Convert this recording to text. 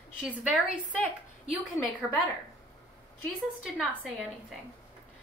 She's very sick. You can make her better." Jesus did not say anything.